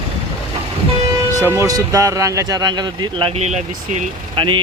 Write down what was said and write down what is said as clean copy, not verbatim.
समोर सुद्धा रांगाच्या रांगा लागलेला दिसतील आणि.